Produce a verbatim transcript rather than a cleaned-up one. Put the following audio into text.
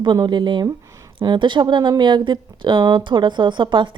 बनवलेले आहे. तर साबुदाणा मी अगदी थोडासा असा पाच.